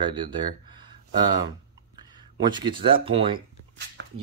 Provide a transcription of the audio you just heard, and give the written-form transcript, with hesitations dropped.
I did there. Once you get to that point,